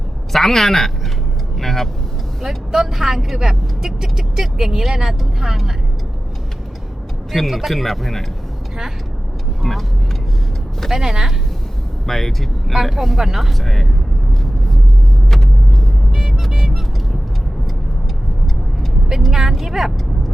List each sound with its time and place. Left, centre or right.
0.3 s a woman's voice: centre
2.7 s speech: centre
7.3 s speech: centre
9.6 s speech: centre
10.9 s speech: centre
12.0 s speech: centre
15.3 s vehicle: centre
16.1 s vehicle: centre
19.3 s speech: centre